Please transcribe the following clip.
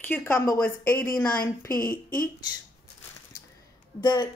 Cucumber was 89p each. The